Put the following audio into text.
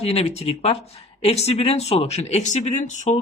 Yine bir trik var. Eksi 1'in solu. Şimdi eksi 1'in solu.